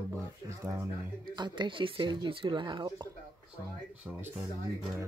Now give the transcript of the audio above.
But it's down there. I think she said you too loud. So instead of you grabbing.